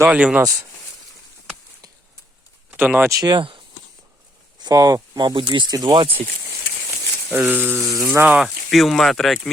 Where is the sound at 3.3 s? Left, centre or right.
Right.